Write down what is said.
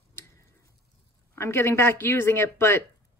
I'm getting back using it, but